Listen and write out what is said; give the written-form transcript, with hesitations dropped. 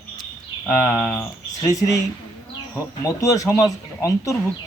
শ্রী শ্রী মতুয়া সমাজ অন্তর্ভুক্ত।